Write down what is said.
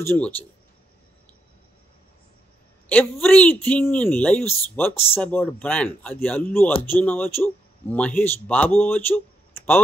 అర్జున్కి వచ్చింది. Everything in lifes works about brand. అది అల్లు అర్జున్ అవ్వచ్చు, మహేష్ బాబు అవ్వచ్చు, పవన్.